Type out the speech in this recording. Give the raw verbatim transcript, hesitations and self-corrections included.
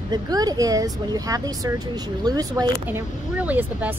The good is when you have these surgeries, you lose weight, and it really is the best.